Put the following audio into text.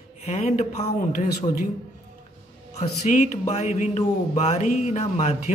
And found, તેને શોધ્યું, અ seat by window, બારીના માધ્યમ.